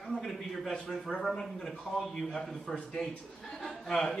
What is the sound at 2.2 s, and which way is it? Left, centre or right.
A man's voice, centre.